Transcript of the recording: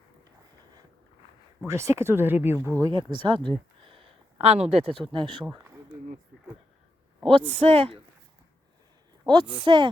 Боже, скільки тут грибів було, як згадую. А ну, де ти тут знайшов? Оце. Оце.